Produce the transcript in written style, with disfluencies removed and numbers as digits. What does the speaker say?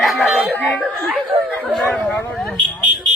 করছি তোমার ভালোর জন্য।